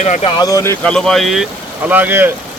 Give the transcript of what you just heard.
అంటే ఆదోని, కలువాయి, అలాగే